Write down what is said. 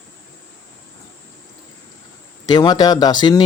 तेव्हा त्या दासींनी.